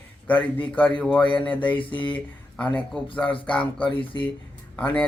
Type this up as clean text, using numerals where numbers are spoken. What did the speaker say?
ગરીબ દીકરીઓ હોય એને દઈશી અને ખૂબ સરસ કામ કરીશી. અને.